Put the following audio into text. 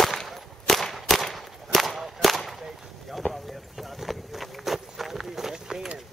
And I got all kinds of stages. Y'all probably haven't shot it. We doing Shot these cans.